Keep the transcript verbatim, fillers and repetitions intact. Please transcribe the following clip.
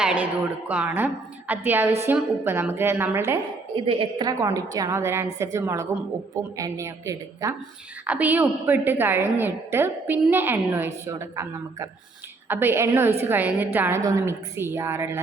Add ചെയ്ത് കൊടുക്കുകയാണ്. അത്യാവശ്യം ഉപ്പ്, നമുക്ക് നമ്മളുടെ ഇത് എത്ര ക്വാണ്ടിറ്റി ആണോ അതിനനുസരിച്ച് മുളകും ഉപ്പും എണ്ണയൊക്കെ എടുക്കാം. അപ്പോൾ ഈ ഉപ്പിട്ട് കഴിഞ്ഞിട്ട് പിന്നെ എണ്ണ ഒഴിച്ച് കൊടുക്കാം നമുക്ക്. അപ്പോൾ എണ്ണ ഒഴിച്ച് കഴിഞ്ഞിട്ടാണ് ഇതൊന്ന് മിക്സ് ചെയ്യാറുള്ളത്.